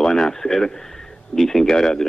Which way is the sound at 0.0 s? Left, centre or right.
Centre.